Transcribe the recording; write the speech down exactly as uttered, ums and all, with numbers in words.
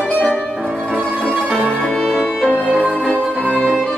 (no speech)